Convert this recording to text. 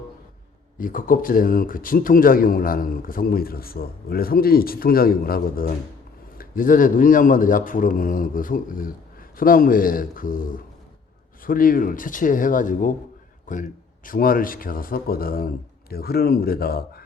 이 겉껍질에는 그 진통작용을 하는 그 성분이 들었어. 원래 송진이 진통작용을 하거든. 예전에 노인 양반들 약 그러면은 그 소나무에 그 솔잎을 채취해가지고 그걸 중화를 시켜서 썼거든. 흐르는 물에다.